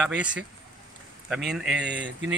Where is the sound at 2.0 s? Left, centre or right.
Right.